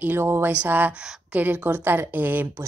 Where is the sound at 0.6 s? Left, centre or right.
Right.